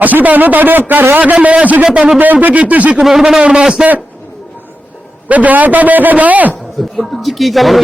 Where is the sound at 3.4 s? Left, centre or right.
Right.